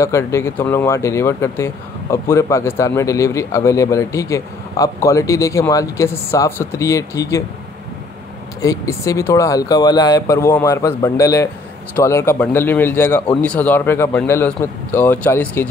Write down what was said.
कर देंगे तो हम लोग वहाँ डिलीवर करते हैं और पूरे पाकिस्तान में डिलीवरी अवेलेबल है, ठीक है। आप क्वालिटी देखें माल की कैसे साफ़ सुथरी है, ठीक है। एक इससे भी थोड़ा हल्का वाला है पर वो हमारे पास बंडल है, स्टॉलर का बंडल भी मिल जाएगा। 19,000 रुपये का बंडल है, उसमें 40 kg।